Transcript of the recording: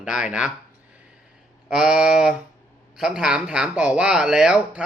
ได้นะ คำถามถามต่อว่าแล้วถ้า